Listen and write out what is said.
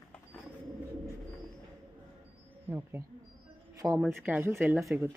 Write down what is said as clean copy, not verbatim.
Okay, formals, casuals ಎಲ್ಲ ಸಿಗುತ್ತೆ.